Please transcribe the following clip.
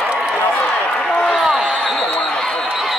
And I said, come on! He gonna wind up hurt.